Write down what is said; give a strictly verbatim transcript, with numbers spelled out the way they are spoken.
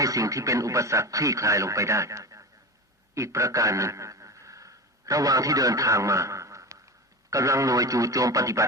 สิ่งที่เป็นอุปสรรคคลี่คลายลงไปได้ อีกประการหนึ่ง ระหว่างที่เดินทางมา กำลังหน่วยจู่โจมปฏิบัติ